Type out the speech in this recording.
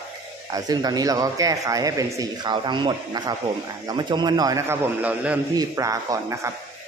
ซึ่งตอนนี้เราก็แก้ไขให้เป็นสีขาวทั้งหมดนะครับผมเรามาชมกันหน่อยนะครับผมเราเริ่มที่ปลาก่อนนะครับ